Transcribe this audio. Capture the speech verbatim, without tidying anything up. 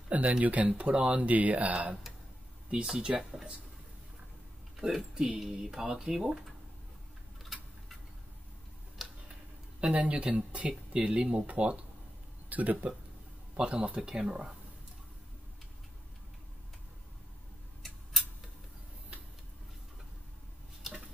And then you can put on the uh, D C jack with the power cable. And then you can take the LiMo port to the bottom of the camera.